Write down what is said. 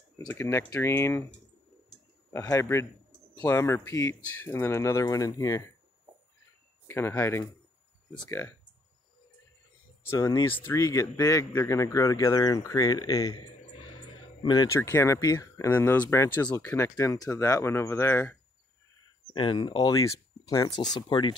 There's like a nectarine, a hybrid plum or peach, and then another one in here, kind of hiding this guy. So when these three get big, they're going to grow together and create a miniature canopy, and then those branches will connect into that one over there, and all these plants will support each